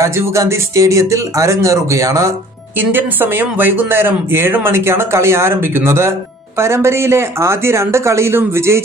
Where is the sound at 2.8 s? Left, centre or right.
Right.